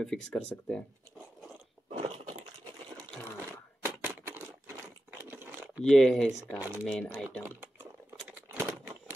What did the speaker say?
Fix कर सकते हैं। हाँ, ये है इसका मेन आइटम।